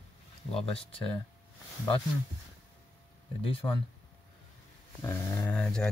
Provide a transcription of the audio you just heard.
Lowest button, this one. And I